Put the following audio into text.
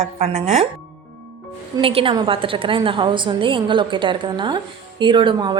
பண்ணுங்கள். இன்றைக்கி நம்ம பார்த்துட்ருக்கிற இந்த ஹவுஸ் வந்து எங்கே லொக்கேட்டாக இருக்குதுன்னா ஈரோடு மாவட்டம்.